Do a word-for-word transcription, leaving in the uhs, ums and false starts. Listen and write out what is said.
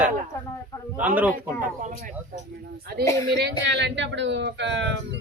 అందరూ ఒప్పుకుంటారు. అది మీరేం చేయాలంటే అప్పుడు ఒక.